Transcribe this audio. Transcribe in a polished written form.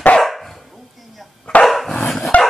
猟犬や。